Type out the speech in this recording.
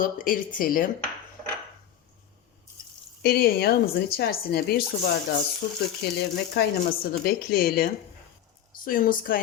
Alıp eritelim. Eriyen yağımızın içerisine bir su bardağı su dökelim ve kaynamasını bekleyelim. Suyumuz